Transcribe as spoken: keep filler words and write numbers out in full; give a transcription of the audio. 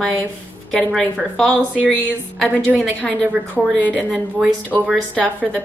My getting ready for fall series. I've been doing the kind of recorded and then voiced over stuff for the